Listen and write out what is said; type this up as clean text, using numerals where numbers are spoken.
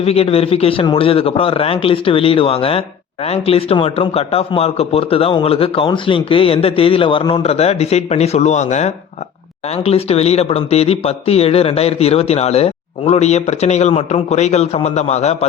Certificate verification முடிஞ்சதுக்கப்புறம் rank list வெளியிடுவாங்க. Rank list மற்றும் cut off மார்க்கை பொறுத்து தான் உங்களுக்கு கவுன்சிலிங்க்கு எந்த தேதியில் வரணுன்றதை டிசைட் பண்ணி சொல்லுவாங்க. ரேங்க் லிஸ்ட் வெளியிடப்படும் தேதி 10/7/2024. உங்களுடைய பிரச்சனைகள் மற்றும் குறைகள் சம்பந்தமாக.